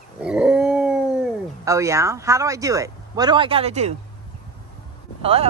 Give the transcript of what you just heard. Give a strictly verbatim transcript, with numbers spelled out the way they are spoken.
Oh, yeah? How do I do it? What do I gotta do? Hello?